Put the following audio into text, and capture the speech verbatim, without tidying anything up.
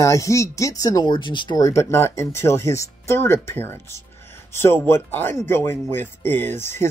Now, he gets an origin story, but not until his third appearance. So what I'm going with is his